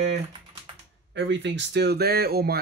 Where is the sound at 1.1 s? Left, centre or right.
Right.